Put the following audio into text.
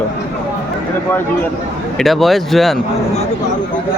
এটা বয়স জুয়ান।